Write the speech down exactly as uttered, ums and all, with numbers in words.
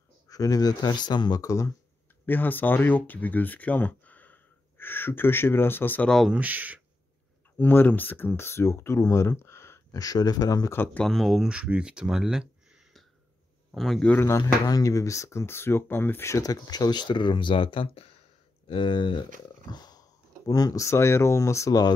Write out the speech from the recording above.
Şöyle bir de tersten bakalım. Bir hasarı yok gibi gözüküyor ama şu köşe biraz hasar almış. Umarım sıkıntısı yoktur. Umarım. Yani şöyle falan bir katlanma olmuş büyük ihtimalle. Ama görünen herhangi bir sıkıntısı yok. Ben bir fişe takıp çalıştırırım zaten. Ee, bunun ısı ayarı olması lazım.